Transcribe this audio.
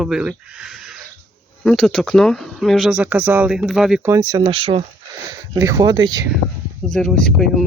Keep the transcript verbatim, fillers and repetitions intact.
Робили. Ну, тут окно ми вже заказали. Два віконця, на що виходить з Руською.